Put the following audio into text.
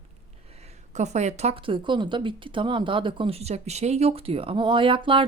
Kafaya taktığı konuda bitti, tamam, daha da konuşacak bir şey yok diyor. Ama o ayaklar